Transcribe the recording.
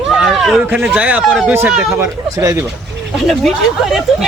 আর ওইখানে যায় পরে দুই সাইড খাবার ছিড়াই দিবা। ভিডিও করে তুমি।